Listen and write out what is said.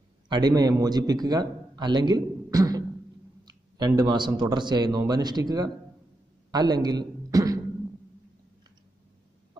അടിമയെ മോചിപ്പിക്കുക, അല്ലെങ്കിൽ 2 മാസം തുടർച്ചയായി നോമ്പനുഷ്ഠിക്കുക, അല്ലെങ്കിൽ